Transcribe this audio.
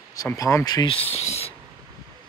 Some palm trees.